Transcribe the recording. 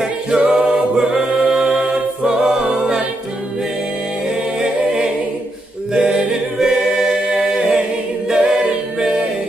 Let your word fall like the rain. Let it rain, let it rain.